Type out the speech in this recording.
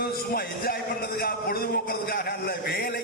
சும்மா என்ஜாய் பண்றதுக்காக, பொழுதுபோக்குறதுக்காக அல்ல, வேலை.